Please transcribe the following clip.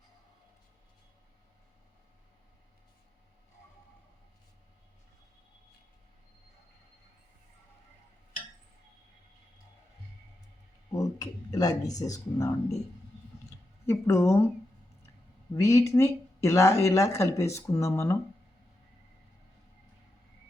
Okay, ఇలా గీసేసుకుందామండి. ఇప్పుడు వీటిని ఇలా ఇలా కలిపేసుకుందాం మనం.